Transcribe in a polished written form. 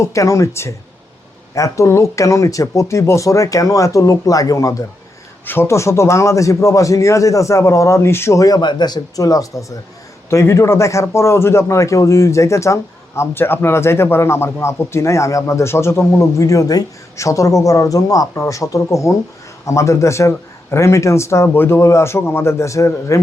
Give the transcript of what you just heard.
কেন নিচ্ছে, এত লোক কেন নিচ্ছে, প্রতি বছরে কেন এত লোক লাগে ওনাদের? শত শত বাংলাদেশি প্রবাসী নিয়ে যেতেছে, আবার ওরা নিঃস্ব হইয়া দেশে চলে আসতেছে। তো এই ভিডিওটা দেখার পরেও যদি আপনারা কেউ যদি যাইতে চান, আপনারা যাইতে পারেন, আমার কোনো আপত্তি নাই। আমি আপনাদের সচেতনমূলক ভিডিও দেই সতর্ক করার জন্য, আপনারা সতর্ক হন। আমাদের দেশের রেমিটেন্সটা বৈধভাবে আসুক, আমাদের দেশের।